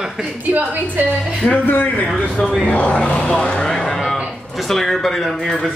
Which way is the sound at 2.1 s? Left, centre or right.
Centre.